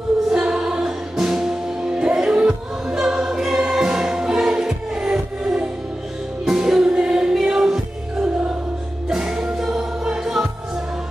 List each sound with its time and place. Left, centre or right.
0.3 s music: centre